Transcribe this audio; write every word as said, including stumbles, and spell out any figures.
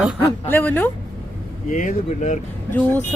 അല്ലേ പൊന്നു? ഏത് പിള്ളേർ ജ്യൂസ്.